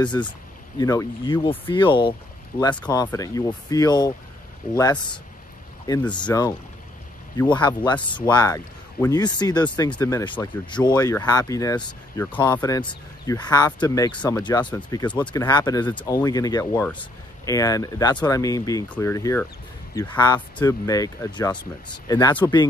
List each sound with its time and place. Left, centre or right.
0.2 s speech: centre